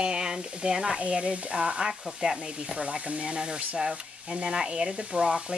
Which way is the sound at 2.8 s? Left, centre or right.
Right.